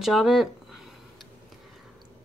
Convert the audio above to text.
Of it.